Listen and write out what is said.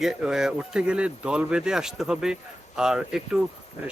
উঠতে গেলে দল বেঁধে আসতে হবে, আর একটু।